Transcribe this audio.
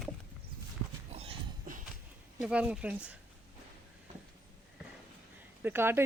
இங்கே பாருங்கள் ஃப்ரெண்ட்ஸ், இது காட்டேஜ்.